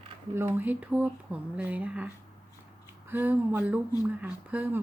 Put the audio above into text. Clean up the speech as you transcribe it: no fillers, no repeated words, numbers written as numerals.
ลงให้ทั่วผมเลยนะคะ เพิ่ม volume นะคะ เพิ่ม